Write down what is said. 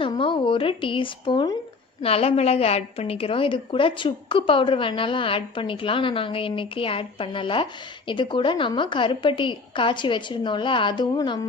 நம்ம 1 டீஸ்பூன் நல்ல மிளகு ஆட் பண்ணிக்கிறோம். இது கூட சுக்கு பவுடர் வேணாலும் ஆட் பண்ணிக்கலாம், ஆனால் நாங்கள் இன்றைக்கி ஆட் பண்ணலை. இது கூட நம்ம கருப்பட்டி காய்ச்சி வச்சுருந்தோம்ல, அதுவும் நம்ம.